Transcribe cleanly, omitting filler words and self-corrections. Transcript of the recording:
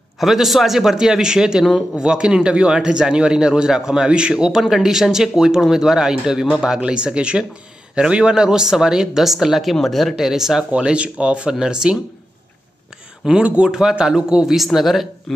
હવે દોસ્તો, આજે ભરતી આવી છે તેનું walk in interview 8 જાન્યુઆરીના રોજ રાખવામાં આવ્યું છે. ઓપન કન્ડિશન છે, કોઈ પણ ઉમેદવાર આ ઇન્ટરવ્યૂમાં ભાગ લઈ શકે છે. રવિવારના રોજ સવારે 10 કલાકે mother Teresa college of nursing, મૂળ ગોઠવા, તાલુકો વિસનગર.